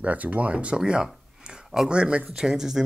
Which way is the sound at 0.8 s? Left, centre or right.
Centre.